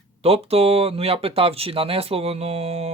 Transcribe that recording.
Тобто, ну, я питав, чи нанесло воно.